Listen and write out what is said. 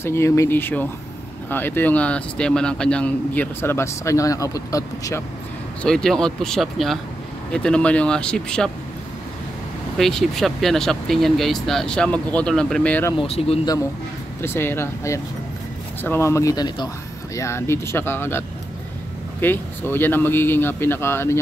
Sa inyo yung main issue. Ito yung sistema ng kanyang gear sa labas, sa kanyang output shaft. So ito yung output shaft niya. Ito naman yung shift shaft. Okay, shift shaft yan, na shafting yan guys, na siya magkocontrol ng primera mo, segunda mo, tersera. Ayan. Sa pamamagitan nito. Ayan, dito siya kakagat. Okay, so yan ang magiging pinaka ano niya.